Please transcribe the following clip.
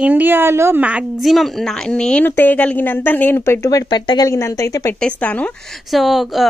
ఇండియాలో మ్యాక్సిమం నేను తేగలిగినంత, నేను పెట్టుబడి పెట్టగలిగినంత అయితే పెట్టేస్తాను. సో.